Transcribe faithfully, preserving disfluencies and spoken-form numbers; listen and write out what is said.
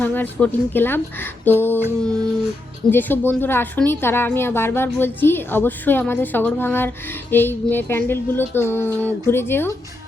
ভাঙার sporting club. তো যেসব বন্ধুরা আসোনি তারা, আমি বারবার বলছি, অবশ্যই আমাদের সগড়ভাঙার এই প্যান্ডেলগুলো তো ঘুরে যেও।